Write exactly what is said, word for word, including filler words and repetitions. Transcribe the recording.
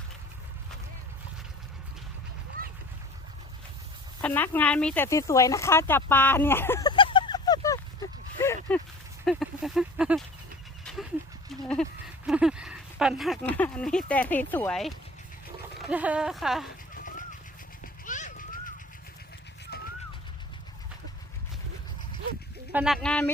พนักงานมีแต่ที่สวยนะคะจับปลาเนี่ย พนักงานมีแต่ที่สวย เด้อค่ะ พนักงานมี